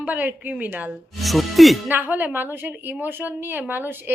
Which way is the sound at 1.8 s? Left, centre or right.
Right.